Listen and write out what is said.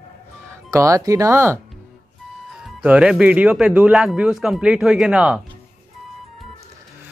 कहत ही ना, तोरे वीडियो पे 2 लाख व्यूज कंप्लीट हो गए ना।